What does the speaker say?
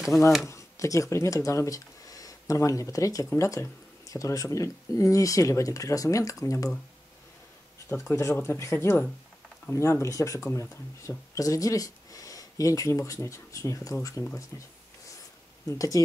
Поэтому на таких предметах должны быть нормальные батарейки, аккумуляторы, которые чтобы не сели в один прекрасный момент, как у меня было, что какое-то животное приходило, а у меня были севшие аккумуляторы. Все, разрядились, и я ничего не мог снять. Точнее, фотоловушку не могла снять. Такие.